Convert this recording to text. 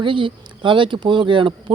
ഒഴുകി താഴേക്ക് പോവുകയാണ്.